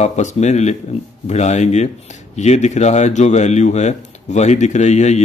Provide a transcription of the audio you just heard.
आपस में भिड़ाएंगे। ये दिख रहा है जो वैल्यू है वही दिख रही है।